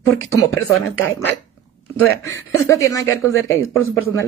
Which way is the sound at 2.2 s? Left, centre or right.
Centre.